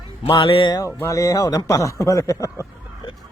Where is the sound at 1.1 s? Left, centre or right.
Left.